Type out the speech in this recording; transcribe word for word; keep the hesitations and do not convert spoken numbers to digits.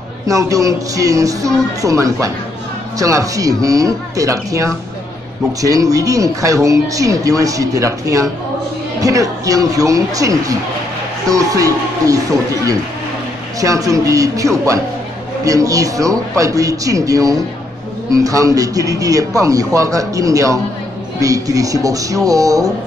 闹中真书专门馆，综合四园第六厅，目前为恁开放进场的是第六厅，霹雳英雄战记，多说元素电影，请准备票券，并依数排队进场，毋通袂记得你的爆米花佮饮料，袂记得是没收哦。